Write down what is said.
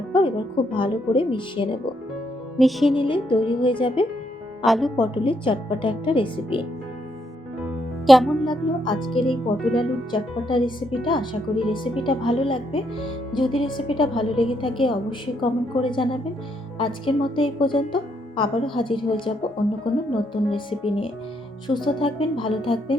পর এবার খুব ভালো করে মিশিয়ে নেব। মিশিয়ে নিলে তৈরি হয়ে যাবে আলু পটলের চটপটা একটা রেসিপি। কেমন লাগলো আজকের এই পটল আলুর চটপটা রেসিপিটা? আশা করি রেসিপিটা ভালো লাগবে। যদি রেসিপিটা ভালো লেগে থাকে অবশ্যই কমেন্ট করে জানাবেন। আজকের মতো এই পর্যন্ত, আবারও হাজির হয়ে যাব অন্য কোনো নতুন রেসিপি নিয়ে। সুস্থ থাকবেন, ভালো থাকবেন।